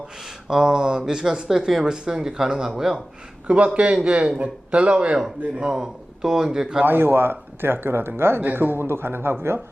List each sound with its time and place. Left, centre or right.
0.4 s speech: centre
3.4 s a man's voice: right
6.8 s speech: right